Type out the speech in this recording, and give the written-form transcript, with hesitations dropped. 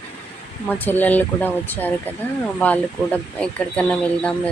మా చెల్లెళ్ళు కూడా వచ్చారు కదా, వాళ్ళు కూడా ఎక్కడికైనా వెళ్దాం.